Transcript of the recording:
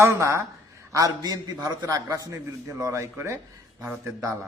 না, আর বিএনপি ভারতের আগ্রাসনের বিরুদ্ধে লড়াই করে ভারতের দালাল।